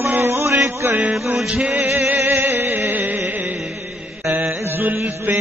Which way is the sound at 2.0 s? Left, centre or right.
Right.